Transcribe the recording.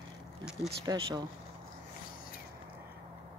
Nothing special.